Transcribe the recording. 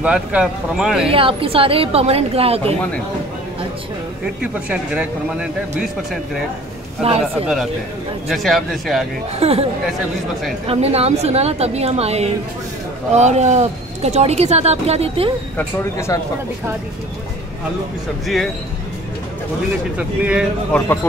बात का प्रमाण है। ये आपके सारे परमानेंट ग्राहक हैं? परमानेंट। अच्छा। 80% ग्राहक परमानेंट है, 20% ग्राहक अदर आते हैं। जैसे आप जैसे आ गए ऐसे 20% है। हमने नाम सुना ना तभी हम आए हैं। और कचौड़ी के साथ आप क्या देते हैं? कचौड़ी के साथ थोड़ा दिखा दीजिए। आलू की सब्जी है, पुदीने की चटनी है और पकौड़े।